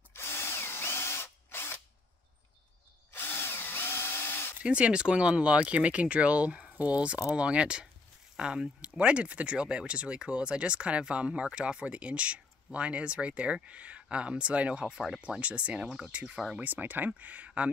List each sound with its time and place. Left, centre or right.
0.1 s drill: left
3.1 s drill: left
4.6 s speech: right